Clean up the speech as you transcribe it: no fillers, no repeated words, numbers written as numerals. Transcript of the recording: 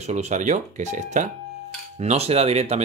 Suelo usar yo, que es esta. No se da directamente.